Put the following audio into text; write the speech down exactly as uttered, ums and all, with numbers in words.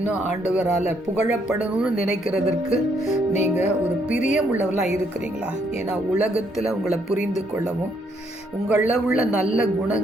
இன்னும் ஆண்டவரால் புகழப்படணும்னு நினைக்கிறதற்கு நீங்கள் ஒரு பிரியம் உள்ளவர்களாக இருக்கிறீங்களா? ஏன்னா உலகத்தில் உங்களை புரிந்து கொள்ளவும் உங்களில் உள்ள நல்ல குண.